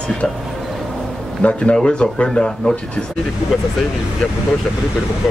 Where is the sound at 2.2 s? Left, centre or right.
Centre.